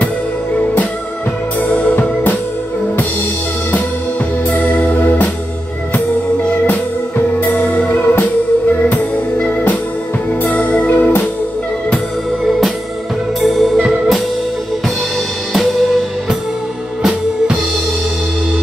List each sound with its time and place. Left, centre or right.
1.6 s music: left
4.5 s organ: left
7.3 s music: left
12.4 s music: centre
15.5 s music: centre